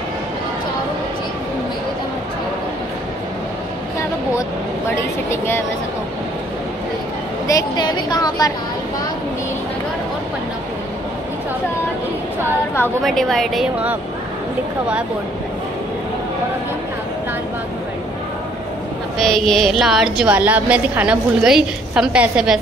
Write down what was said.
चारों चीज घूमेंगे जहाँ अच्छा होगा। यहाँ पे बहुत बड़ी सिटिंग है वैसे तो। देखते हैं अभी कहाँ पर। लाल बाग, नील नगर और पन्नापुर, चार भागों में डिवाइड है, ये वहाँ लिखा हुआ है बोर्ड पे। और अभी हम लाल बाग में बैठे हैं। यहाँ पे ये लार्ज वाला मैं दिखाना भूल गई, हम पैसे।